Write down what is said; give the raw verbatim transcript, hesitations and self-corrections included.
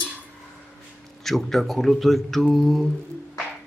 চোখটা খোলো তো একটু।